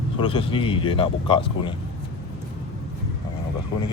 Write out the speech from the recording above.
Solution sendiri je nak buka skru ni. Buka skru ni.